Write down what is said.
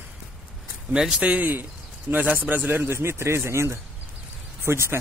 Eu me alistei no Exército Brasileiro em 2013 ainda. Fui dispensado.